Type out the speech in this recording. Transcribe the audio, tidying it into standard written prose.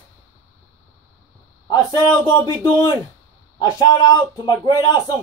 I said I was going to be doing a shout out to my great awesome